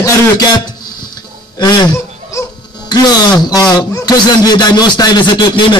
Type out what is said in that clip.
Erőket, külön a közrendvédelmi osztályvezetőt, Németh.